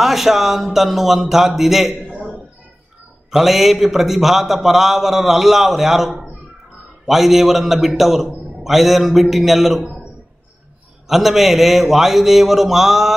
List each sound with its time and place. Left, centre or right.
0.0 s a man's voice: centre
2.0 s a sound: right
3.3 s a man's voice: centre
11.1 s a man's voice: centre